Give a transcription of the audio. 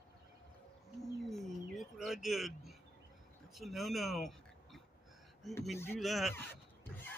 Ooh, look what I did. That's a no-no. I didn't mean to do that.